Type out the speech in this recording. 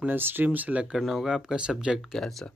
अपना stream select करना होगा, आपका सब्जेक्ट क्या है।